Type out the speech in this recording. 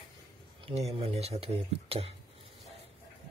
Ini aman ya, satu ya pecah.